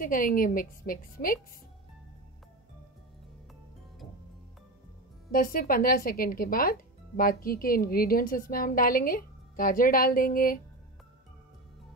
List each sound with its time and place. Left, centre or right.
0.0 s speech: left
5.3 s speech: left